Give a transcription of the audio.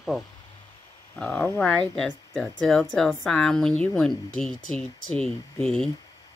All right, that's the telltale sign when you went DTTB.